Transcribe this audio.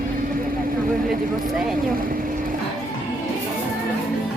У вигляді басейнів.